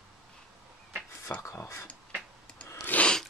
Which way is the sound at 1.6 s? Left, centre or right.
Left.